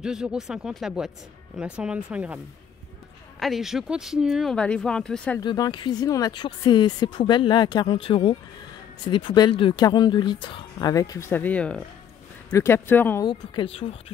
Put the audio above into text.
2,50 € la boîte. On a 125 grammes. Allez, je continue. On va aller voir un peu salle de bain, cuisine. On a toujours ces poubelles là à 40 €. C'est des poubelles de 42 litres avec, vous savez, le capteur en haut pour qu'elles s'ouvrent.